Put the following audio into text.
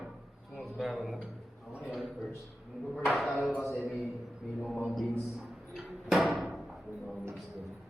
Mas bago na. Ako ngayon, first. Mag-purge tayo kasi may lumang beans. Lumang beans din.